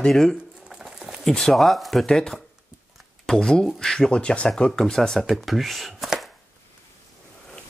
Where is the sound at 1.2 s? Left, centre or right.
Centre.